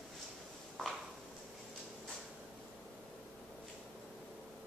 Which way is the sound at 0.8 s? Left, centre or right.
Centre.